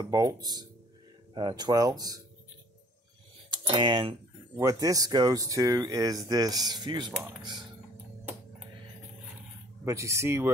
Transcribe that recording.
Bolts, 12s. And what this goes to is this fuse box. But you see where